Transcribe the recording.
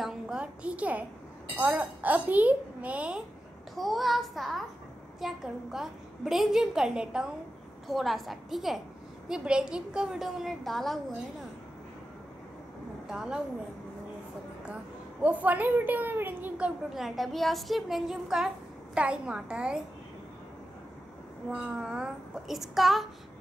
जाऊंगा, ठीक है। और अभी मैं थोड़ा सा क्या करूँगा, ब्रेन जिम कर लेता हूँ थोड़ा सा, ठीक है। ये ब्रेन जिम का वीडियो मैंने डाला हुआ है ना, डाला हुआ है मैंने वो फनी का, वो फनी वीडियो में ब्रेन जिम का वीडियो डाला था। अभी असली ब्रेन जिम का टाइम आता है वहाँ इसका।